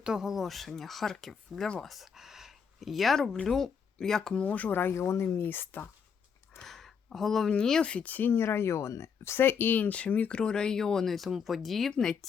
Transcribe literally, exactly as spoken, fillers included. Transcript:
Оголошення, Харків, для вас. Я роблю, як можу, райони міста. Головні офіційні райони. Все інше, мікрорайони і тому подібне.